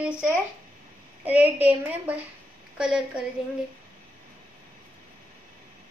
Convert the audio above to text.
इसे red day में colour कर देंगे।